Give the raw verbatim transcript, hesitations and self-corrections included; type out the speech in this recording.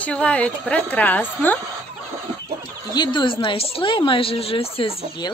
Відпочивають прекрасно. Їду знайшли, майже вже все з'їли.